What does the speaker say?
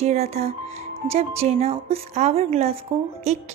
जी रहा था। जब जेना उस our glass को एक।